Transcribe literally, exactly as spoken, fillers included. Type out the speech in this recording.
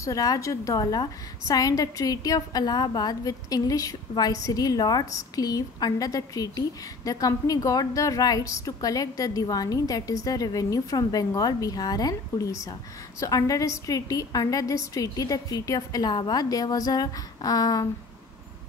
Siraj-ud-Daulah signed the Treaty of Allahabad with English Viceroy Lord Clive. Under the treaty, the company got the rights to collect the Diwani, that is the revenue from Bengal, Bihar and Odisha. So under this treaty, under this treaty, the Treaty of Allahabad, there was a um,